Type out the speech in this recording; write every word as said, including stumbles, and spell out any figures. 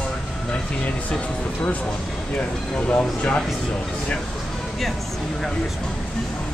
nineteen eighty-six was the first one. Yeah. With all the jockey jokes. Yeah. Yes. You have this one?